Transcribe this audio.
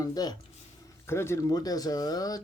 그러질 못해서.